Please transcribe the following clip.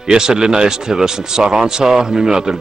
Ես էլ լենա էս թևը սենց սաղ անցա, մի հատ էլ։